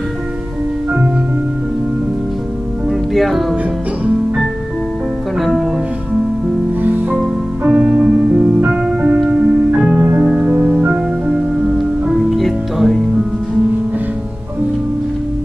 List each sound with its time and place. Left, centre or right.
3.2 s music: centre
5.4 s music: centre
6.8 s music: right
7.6 s music: centre
9.3 s music: right
11.8 s music: centre